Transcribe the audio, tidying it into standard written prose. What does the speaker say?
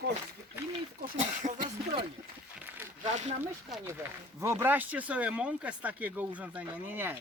Kosz z wikliny i w koszu myszkowa zbronie. Żadna myszka nie weszła. Wyobraźcie sobie mąkę z takiego urządzenia. Nie, nie.